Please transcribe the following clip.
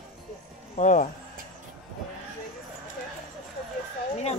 Ó. Mira.